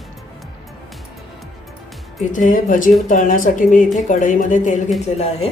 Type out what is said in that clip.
इथे भजी तळण्यासाठी मी इथे कढईमध्ये तेल घेतलेलं आहे.